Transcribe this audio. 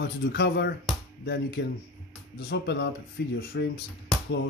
How to do cover, then you can just open up, feed your shrimps, close.